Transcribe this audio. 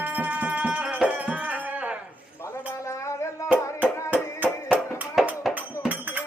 బల బల.